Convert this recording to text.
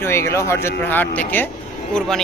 হয়ে গেল হযরতপুর হাট থেকে কুরবানি।